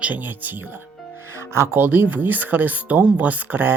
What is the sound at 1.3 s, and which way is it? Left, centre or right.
Music, right.